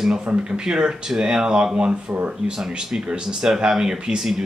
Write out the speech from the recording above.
Signal from your computer to the analog one for use on your speakers, instead of having your PC do